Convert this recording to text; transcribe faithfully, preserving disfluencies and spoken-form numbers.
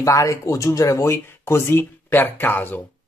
Arrivare o giungere a voi così per caso.